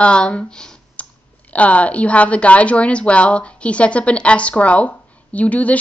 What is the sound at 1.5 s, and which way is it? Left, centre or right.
A woman's voice, left.